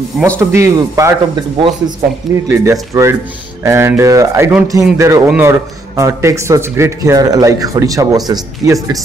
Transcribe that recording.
Most of the part of that bus is completely destroyed, and I don't think their owner takes such great care like Odisha buses. Yes, it's